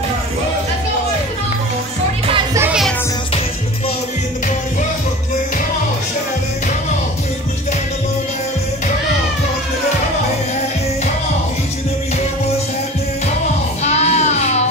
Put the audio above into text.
Let's go, Arsenal. 45 seconds. Oh.